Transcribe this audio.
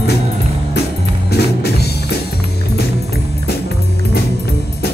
(no speech)